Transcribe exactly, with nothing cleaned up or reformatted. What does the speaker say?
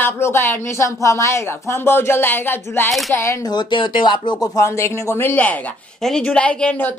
आप लोगों का एडमिशन फॉर्म आएगा। फॉर्म बहुत जल्द आएगा, जुलाई का एंड होते होते आप लोगों को फॉर्म देखने को मिल जाएगा, यानी जुलाई के एंड होते।